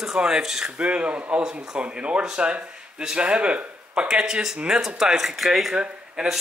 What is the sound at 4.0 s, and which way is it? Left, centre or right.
Speech, centre.